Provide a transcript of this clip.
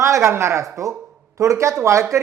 माळ घालणारा असतो. थोडक्यात वारकरी.